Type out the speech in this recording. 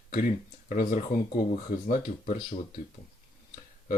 Крім розрахункових знаків першого типу.